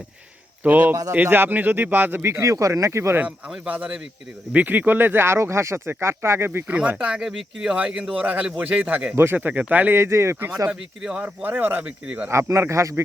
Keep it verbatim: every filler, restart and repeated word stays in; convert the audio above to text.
তো এই যে আপনি যদি বাজ- বিক্রিও করেন নাকি বলেন? আমি বাজারে বিক্রি করি। বিক্রি করলে যে আরো ঘাস আছে, কারটা আগে বিক্রি হয়? আমারটা আগে বিক্রি হয়, কিন্তু ওরা খালি বসেই থাকে। বসে থাকে। তাহলে এই যে আমারটা বিক্রি হওয়ার পরে ওরা বিক্রি করে। আপনার ঘাস।